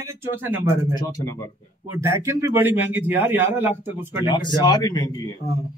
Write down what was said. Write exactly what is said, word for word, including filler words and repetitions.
चौथे नंबर पे। चौथे नंबर पे। वो डाइकिन भी बड़ी महंगी थी यार, ग्यारह लाख तक उसका यार सारी महंगी है। हाँ।